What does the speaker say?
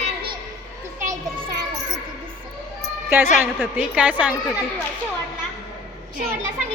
ती काहीतरी सांगत होती दुसरं. काय सांगत होती? काय सांगत होती? शेवटला शेवटला.